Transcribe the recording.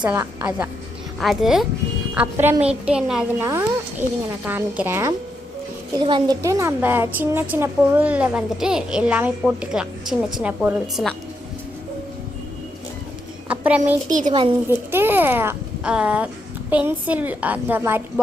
எல்லாம் அதுதான் அது. அப்புறமேட்டு என்னதுன்னா, இருங்க நான் காமிக்கிறேன். இது வந்துட்டு நம்ம சின்ன சின்ன பொருளில் வந்துட்டு எல்லாமே போட்டுக்கலாம், சின்ன சின்ன பொருள்ஸ்லாம். அப்புறமேட்டு இது வந்துட்டு பென்சில் அந்த மாதிரி.